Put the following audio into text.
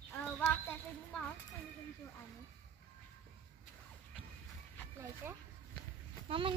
Oh, wacht even, ik moet mijn handschoenen sowieso aan. Blijven. Mama.